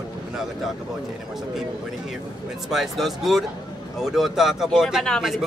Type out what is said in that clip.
We're not gonna talk about it anymore. So people, when you hear, when Spice does good, I don't talk about it. It's